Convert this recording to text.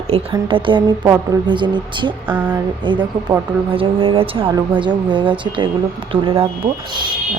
এখানটাতে আমি পটল ভেজে নিচ্ছি। আর এই দেখো পটল ভাজাও হয়ে গেছে, আলু ভাজাও হয়ে গেছে, তো এগুলো তুলে রাখবো।